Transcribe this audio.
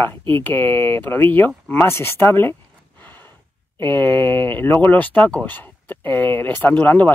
Y que Prodigio, más estable. Luego los tacos están durando